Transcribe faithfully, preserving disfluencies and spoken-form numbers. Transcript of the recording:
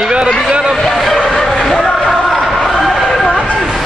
You got him, you got him.